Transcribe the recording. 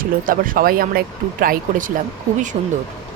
তারপর সবাই আমরা একটু ট্রাই করেছিলাম, খুবই সুন্দর।